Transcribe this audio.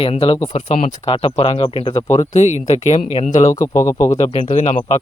எந்த அளவுக்கு பர்ஃபார்மன்ஸ் காட்ட போகிறாங்க அப்படின்றத பொறுத்து இந்த கேம் எந்த அளவுக்கு போக போகுது அப்படின்றது நம்ம பார்க்க.